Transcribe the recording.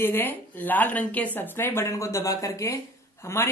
दिए गए लाल रंग के सब्सक्राइब बटन को दबा करके हमारे।